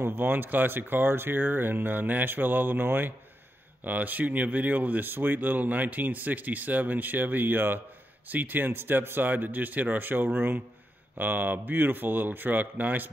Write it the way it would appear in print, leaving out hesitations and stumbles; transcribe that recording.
With Vaughn's Classic Cars here in Nashville, Illinois. Shooting you a video of this sweet little 1967 Chevy C10 Stepside that just hit our showroom. Beautiful little truck, nice